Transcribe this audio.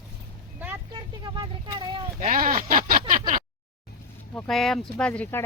दात करते का बाजरी काढाय? हो काय, आमची बाजरी काढाय.